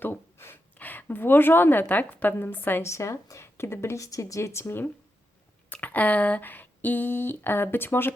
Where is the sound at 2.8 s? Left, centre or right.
Left.